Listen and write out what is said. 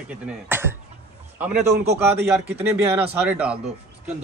कितने हैं? हमने तो उनको कहा था यार कितने भी है ना सारे डाल दो।